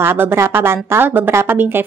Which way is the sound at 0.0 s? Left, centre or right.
Right.